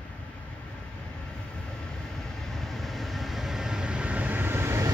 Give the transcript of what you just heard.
(no speech)